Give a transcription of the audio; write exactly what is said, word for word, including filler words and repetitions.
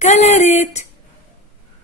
Color it.